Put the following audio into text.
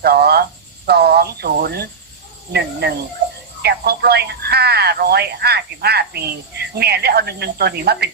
2011 จะครบ555 ปี แม่เลยเอา11ตัวนี้มาเป็น